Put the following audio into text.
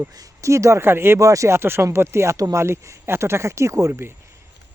কি দরকার এ বয়সে এত সম্পত্তি, এত মালিক, এত টাকা কি করবে?